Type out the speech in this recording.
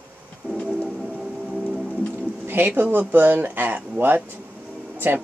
Paper will burn at what temperature?